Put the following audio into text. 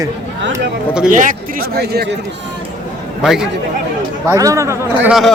কত কিনলো? 31 কইছে, 31। ভাই, ভাই।